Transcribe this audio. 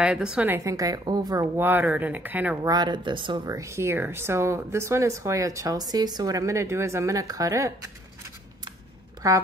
This one I think I overwatered and it kind of rotted this over here. So this one is Hoya Chelsea. So what I'm gonna do is I'm gonna cut it.